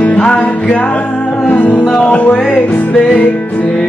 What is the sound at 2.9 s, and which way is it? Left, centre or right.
Music, left.